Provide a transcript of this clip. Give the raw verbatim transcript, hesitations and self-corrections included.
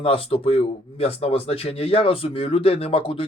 Наступи місного значення. Я розумію, людей нема куди.